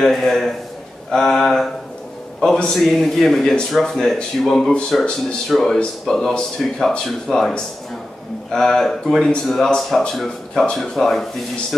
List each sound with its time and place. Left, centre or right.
0.0 s a man's voice: centre